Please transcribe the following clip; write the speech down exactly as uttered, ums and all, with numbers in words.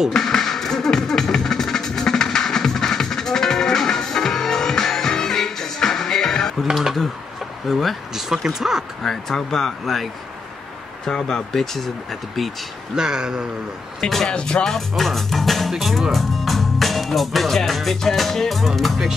What do you want to do? Wait, what? Just fucking talk. Alright, talk about like, talk about bitches at the beach. Nah, no, no, no. Bitch ass drop. Hold on. Fix you up. No bitch ass, bitch ass shit. Hold on, let me fix